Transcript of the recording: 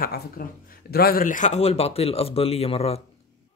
على فكرة ال driver اللي حق هو اللي بعطيه الأفضلية مرات.